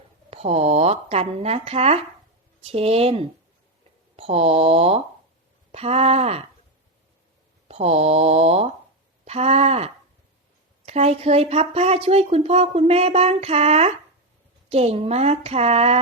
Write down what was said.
ผอกันนะคะ เช่น ผอ ผ้า ผอ ผ้า ใครเคยพับผ้าช่วยคุณพ่อคุณแม่บ้างคะ เก่งมากค่ะ